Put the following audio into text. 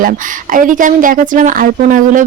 আর এদিকে আমি দেখাচ্ছিলাম আলপনাগুলো।